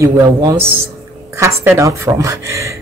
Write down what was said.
You were once casted out from.